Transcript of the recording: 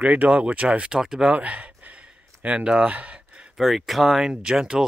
Greydog, which I've talked about, and very kind, gentle,